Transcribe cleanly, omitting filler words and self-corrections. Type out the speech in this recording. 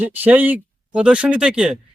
সেই প্রদর্শনী থেকে।